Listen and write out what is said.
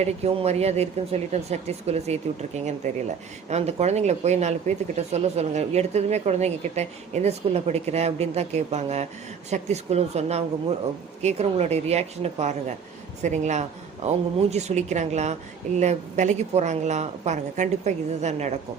கிடைக்கும், மரியாதை இருக்குன்னு சொல்லிட்டு அந்த சக்தி ஸ்கூலில் சேர்த்து விட்ருக்கீங்கன்னு தெரியல. அந்த குழந்தைங்கள போய் நாலு பேர்த்துக்கிட்ட சொல்ல சொல்லுங்கள். எடுத்ததுமே குழந்தைங்க கிட்ட எந்த ஸ்கூலில் படிக்கிற அப்படின்னு தான் கேட்பாங்க. சக்தி ஸ்கூலுன்னு சொன்னால் அவங்க கேட்குறவங்களோட ரியாக்ஷனை பாருங்கள், சரிங்களா? அவங்க மூஞ்சி சுளிக்கிறாங்களா இல்லை விலகி போகிறாங்களா பாருங்கள். கண்டிப்பாக இதுதான் நடக்கும்.